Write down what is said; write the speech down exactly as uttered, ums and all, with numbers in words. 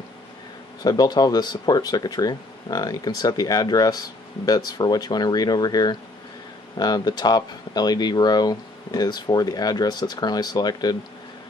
So I built all this support circuitry. Uh, you can set the address bits for what you want to read over here. Uh, the top L E D row is for the address that's currently selected.